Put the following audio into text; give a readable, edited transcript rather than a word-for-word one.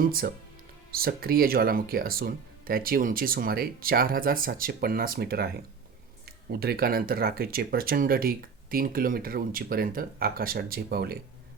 उंच सक्रिय ज्वालामुखी असून त्याची उंची सुमारे 4750 मीटर आहे. उद्रेकानंतर राखेचे प्रचंड ढीग 3 किलोमीटर उंचीपर्यंत आकाशात झेपावले.